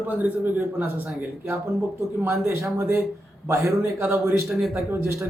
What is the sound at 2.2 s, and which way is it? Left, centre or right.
A man's voice, right.